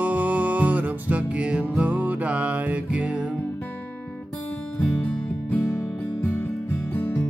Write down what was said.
Lord, I'm stuck in Lodi again.